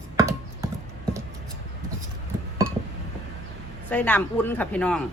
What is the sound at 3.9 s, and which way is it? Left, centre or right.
Speech, centre.